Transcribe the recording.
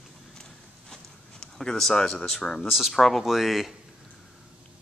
Look at the size of this room. This is probably